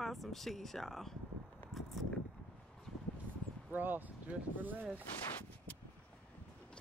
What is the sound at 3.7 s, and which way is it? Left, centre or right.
Speech, right.